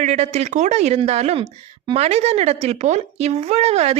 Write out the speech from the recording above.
இடத்தில் கூட இருந்தாலும் மனிதனிடத்தில் போல் இவ்வளவு.